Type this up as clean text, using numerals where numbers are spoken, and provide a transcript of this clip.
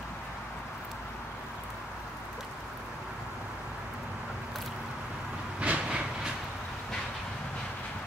(no speech)